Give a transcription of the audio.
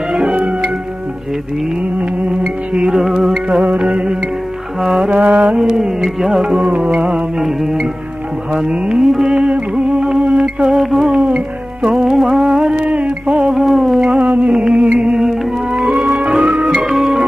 যেদিন চিরতরে হারায় যাব আমি, ভাঙিবে ভুল তব তোমারে পাবো আমি।